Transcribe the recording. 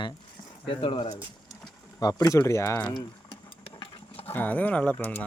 சேத்தோட வராது. அப்படி சொல்கிறியா? ம். அதுவும் நல்ல பிளான் தான்.